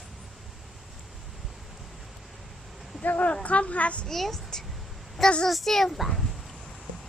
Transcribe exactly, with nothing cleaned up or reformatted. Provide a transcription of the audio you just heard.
Der Kompass ist, das ist Silber.